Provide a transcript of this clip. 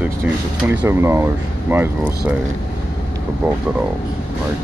16, so $27, might as well say, for both of those right